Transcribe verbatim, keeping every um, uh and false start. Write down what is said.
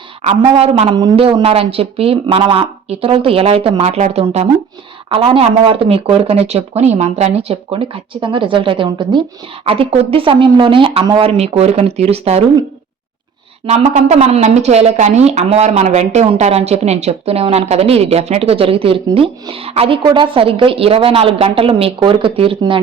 అమ్మవారు మన ముందే ఉన్నారని చెప్పి మనం ఇతరులతో ఎలా అయితే మాట్లాడుతూ ఉంటామో అలానే అమ్మవారితో మీ కోరిక అనేది చెప్పుకొని ఈ మంత్రాన్ని చెప్పుకోండి. ఖచ్చితంగా రిజల్ట్ అయితే ఉంటుంది. అతి కొద్ది సమయంలోనే అమ్మవారు మీ కోరికను తీరుస్తారు. నమ్మకంతో మనం నమ్మి చేయాలి, కానీ అమ్మవారు మన వెంటే ఉంటారు అని చెప్పి నేను చెప్తూనే ఉన్నాను కదండి. ఇది డెఫినెట్గా జరిగి తీరుతుంది. అది కూడా సరిగ్గా ఇరవై నాలుగు గంటల్లో మీ కోరిక తీరుతుంది.